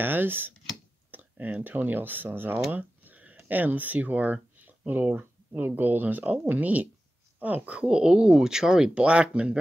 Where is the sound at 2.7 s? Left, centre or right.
Right.